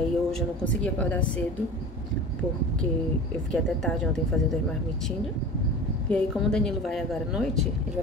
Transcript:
Aí hoje eu não consegui acordar cedo, porque eu fiquei até tarde ontem fazendo as marmitinhas. E aí, como o Danilo vai agora à noite, ele vai